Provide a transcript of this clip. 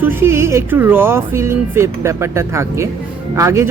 Sushi একটু র feeling ব্যাপারটা থাকে। আগে।